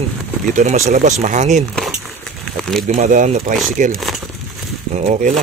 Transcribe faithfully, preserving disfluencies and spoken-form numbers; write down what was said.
Dito naman sa labas, mahangin. At may dumadaan na tricycle. Okay lang.